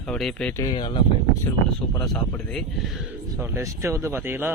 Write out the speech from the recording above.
அப்படியே போயிட்டு நல்லா மிக்சர் போட்டு சூப்பராக சாப்பிடுது. ஸோ நெக்ஸ்ட்டு வந்து பார்த்தீங்கன்னா.